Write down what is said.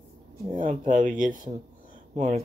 Yeah, I'll probably get some more.